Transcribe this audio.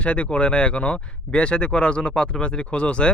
শাদী করে নাই এখনো, বিয়ে শাদী করার জন্য পাত্র পাত্রী খোঁজ হচ্ছে।